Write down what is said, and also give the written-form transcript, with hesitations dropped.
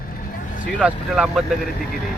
Civil hospital Ahmednagar येथे केली.